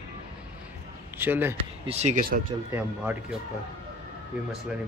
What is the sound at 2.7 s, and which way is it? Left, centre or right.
Speech, centre.